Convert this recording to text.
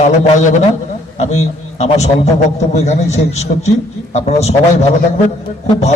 আলো পাওয়া যাবে না। আমি আমার স্বল্প বক্তব্য এখানেই শেষ করছি। আপনারা সবাই ভালো থাকবেন, খুব ভালো।